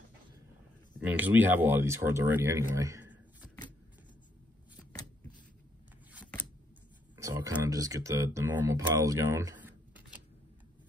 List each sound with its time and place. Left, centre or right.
0.9 s speech: centre
7.2 s a sound: centre
7.6 s speech: centre